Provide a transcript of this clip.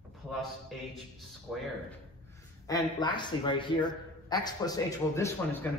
plus h squared. And lastly, right here, x plus h, well, this one is going to